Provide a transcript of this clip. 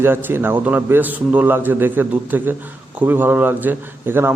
যাচ্ছি। নাগরদোলনা বেশ সুন্দর লাগছে দেখে, দূর থেকে খুবই ভালো লাগছে। এখানে।